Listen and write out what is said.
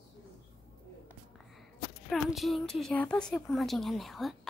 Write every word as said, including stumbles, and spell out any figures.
Pronto, gente, já passei a pomadinha nela.